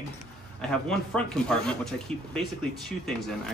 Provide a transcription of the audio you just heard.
I have one front compartment, which I keep basically two things in.